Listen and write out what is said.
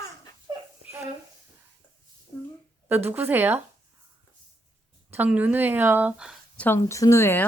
너 누구세요? 정윤우예요? 정준우예요?